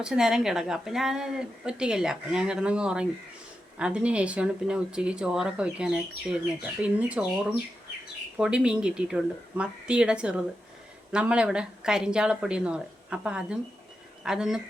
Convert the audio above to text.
കുറച്ച് നേരം കിടക്കുക. അപ്പം ഞാൻ ഒറ്റയ്ക്കല്ല, അപ്പം ഞാൻ കിടന്നങ്ങ് ഉറങ്ങി. അതിന് ശേഷമാണ് പിന്നെ ഉച്ചയ്ക്ക് ചോറൊക്കെ വയ്ക്കാനായിട്ട് എഴുന്നേറ്റ്. അപ്പോൾ ഇന്ന് ചോറും പൊടി മീൻ കിട്ടിയിട്ടുണ്ട്, മത്തിയുടെ ചെറുത്, നമ്മളിവിടെ കരിഞ്ചാളപ്പൊടി എന്ന് പറയും. അപ്പോൾ അതൊന്ന്